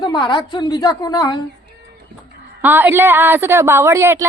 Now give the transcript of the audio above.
તો મારા જ છે ને, બીજા કોના હોય? હા, એટલે આ શું કહેવાય, બાવળિયા એટલે.